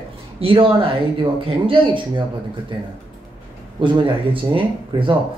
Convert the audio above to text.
이러한 아이디어가 굉장히 중요하거든, 그때는. 무슨 말인지 알겠지? 그래서.